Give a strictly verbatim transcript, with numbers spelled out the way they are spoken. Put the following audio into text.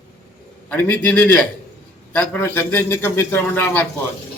आणि मी दिलेली आहे. त्याचप्रमाणे संदेश निकम मित्रमंडळामार्फत.